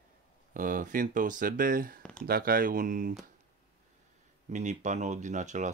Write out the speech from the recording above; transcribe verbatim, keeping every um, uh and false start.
Uh, fiind pe U S B, dacă ai un mini panou din acela.